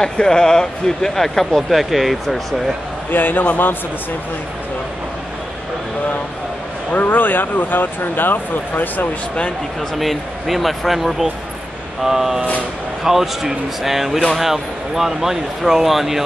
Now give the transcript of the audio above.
A couple of decades or so. Yeah, I know my mom said the same thing. So, we're really happy with how it turned out for the price that we spent because, I mean, me and my friend, we're both college students, and we don't have a lot of money to throw on,